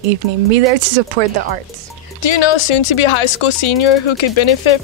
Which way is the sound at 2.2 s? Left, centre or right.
Left.